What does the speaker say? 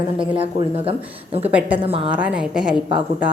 എന്നുണ്ടെങ്കിൽ ആ കുഴിനഖം നമുക്ക് പെട്ടെന്ന് മാറാനായിട്ട് ഹെൽപ്പാക്കും കേട്ടോ.